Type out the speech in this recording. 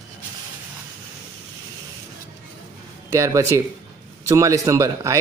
ત્યાર પછી 44 નંબર.